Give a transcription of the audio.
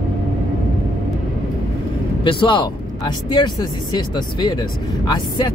Pessoal, às terças e sextas-feiras, às 7